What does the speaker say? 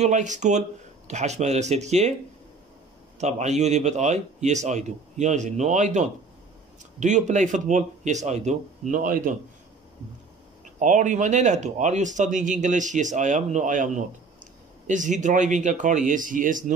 You like school? Tu hez ji medresê dikî? Teb'en you dê bit I, yes I do. Yan jî no I don't. Do you play football? Yes I do. No I don't. Are you, ما نلهتو. Are you studying English? Yes I am. No I am not. Is he driving a car? Yes he is. No.